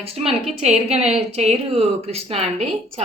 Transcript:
Next మనకి chair Krishna అండి.